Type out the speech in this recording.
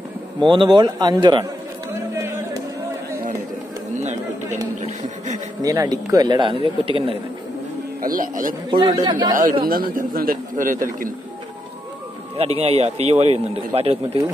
3 ball 5 run. നീ എന്നെ അടിക്കുമല്ലടാ, നീ കുറ്റിക്കന്നെ. അല്ല, അതെപ്പോഴും ഇടുന്നുണ്ട്. ആ ഇടുന്ന ചില സമയത്ത് ഒരു തടിക്കുന്നു. അടിക്കാൻ കഴിയാ, തീ പോലെ ഇരുന്നുണ്ട്. ബാറ്റ് എടുക്കുമ്പോഴത്തേക്ക്.